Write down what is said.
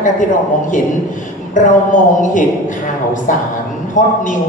การที่เรามองเห็นข่าวสาร hot news.